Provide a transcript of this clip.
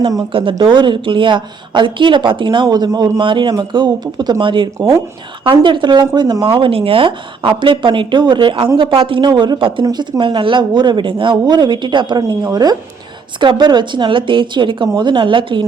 நமக்கு அந்த டோர் இருக்கு இல்லையா, அது கீழே பார்த்தீங்கன்னா ஒரு மாதிரி நமக்கு உப்பு பூத்த மாதிரி இருக்கும். அந்த இடத்துலலாம் கூட இந்த மாவை நீங்கள் அப்ளை பண்ணிவிட்டு ஒரு அங்கே பார்த்தீங்கன்னா ஒரு 10 நிமிஷத்துக்கு மேலே நல்லா ஊற விடுங்க. ஊற விட்டுட்டு அப்புறம் நீங்கள் ஒரு ஸ்க்ரப்பர் வச்சு நல்லா தேய்ச்சி எடுக்கும் போது நல்லா க்ளீன்.